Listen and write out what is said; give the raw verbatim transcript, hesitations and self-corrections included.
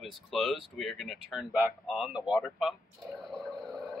Is closed. We are gonna turn back on the water pump.